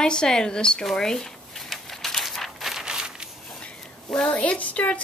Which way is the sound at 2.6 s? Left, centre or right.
Centre.